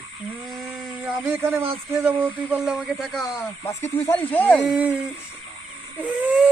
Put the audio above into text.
আমি এখানে মাছ খেয়ে যাবো, তুই পারলে আমাকে টাকা। মাছ কি তুই ছাড়িস?